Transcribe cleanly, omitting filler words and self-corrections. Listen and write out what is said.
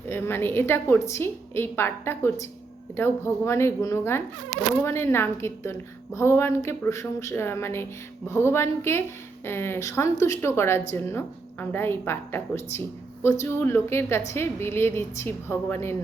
মানে এটা করছি, এই পাঠটা করছি, এটাও ভগবানের গুণগান, ভগবানের নাম কীর্তন, ভগবানকে প্রশংসা, মানে ভগবানকে সন্তুষ্ট করার জন্য আমরা এই পাঠটা করছি। প্রচুর লোকের কাছে বিলিয়ে দিচ্ছি ভগবানের।